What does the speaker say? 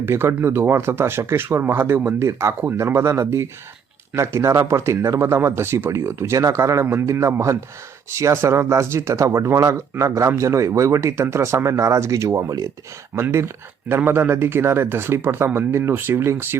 ભેખડનું ધોવાણ થતાં શકેશ્વર મહાદેવ મંદિર આખું નર્મદા નદીના કિનારા પરથી નર્મદામાં ધસી પડ્યું હતું, જેના કારણે મંદિરના મહંત સિયાશરણદાસજી તથા વઢવાણાના ગ્રામજનોએ વહીવટી તંત્ર સામે નારાજગી જોવા મળી હતી. મંદિર નર્મદા નદી કિનારે ધસડી પડતા મંદિરનું શિવલિંગ, શિવ